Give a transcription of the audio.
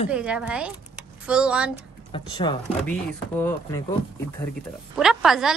भेजा भाई, full on. अच्छा अभी इसको अपने को इधर की तरफ पूरा पजल।